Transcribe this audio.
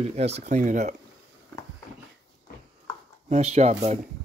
Has to clean it up. Nice job, bud.